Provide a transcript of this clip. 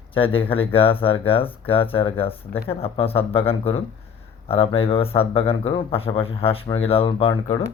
চারিদিকে খালি গাছ আর গাছ, গাছ আর গাছ। দেখেন আপনারা ছাদ বাগান করুন, আর আপনারা এইভাবে ছাদ বাগান করুন, পাশাপাশি হাঁস মুরগি লালন পালন করুন।